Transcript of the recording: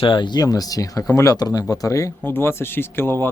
Ємності акумуляторних батарей у 26 кВт.